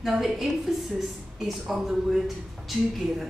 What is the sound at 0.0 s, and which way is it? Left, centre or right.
A woman's voice, centre.